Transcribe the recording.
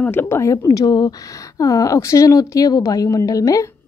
मतलब वायु जो ऑक्सीजन होती है वो वायुमंडल में।